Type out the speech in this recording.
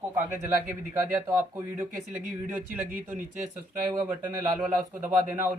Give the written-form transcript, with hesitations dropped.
को कागज जला के भी दिखा दिया। तो आपको वीडियो कैसी लगी? वीडियो अच्छी लगी तो नीचे सब्सक्राइब का बटन है लाल वाला, उसको दबा देना और।